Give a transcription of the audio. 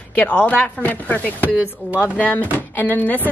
Get all that from Imperfect Foods. Love them. And then this